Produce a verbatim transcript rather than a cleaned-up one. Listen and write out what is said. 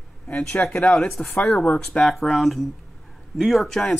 And check it out. It's the fireworks background New York Giants.